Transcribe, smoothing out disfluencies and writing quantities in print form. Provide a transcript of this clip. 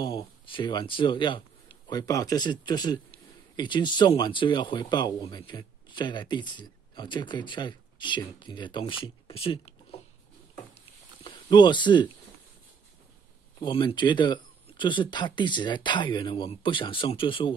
写完之后要回报，这是就是已经送完之后要回报，我们就再来地址啊，这个再选你的东西。可是如果是我们觉得就是他地址还太远了，我们不想送，就是说。